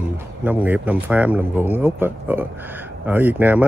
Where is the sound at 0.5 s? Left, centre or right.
Centre.